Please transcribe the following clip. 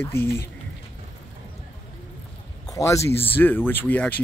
The Quassy Zoo, which we actually